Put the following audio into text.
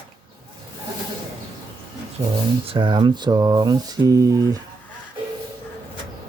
2324.